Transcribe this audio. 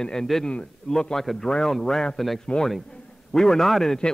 and didn't look like a drowned rat the next morning. We were not in a tent.